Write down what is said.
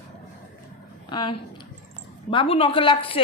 বাবু নখে লাগছে।